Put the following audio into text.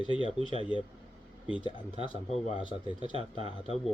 Jalābujā yepi ca aṇḍasambhavā, saṃsedajātā